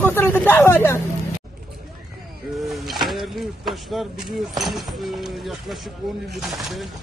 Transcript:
Değerli yurttaşlar, biliyorsunuz yaklaşık 10 yıl önce.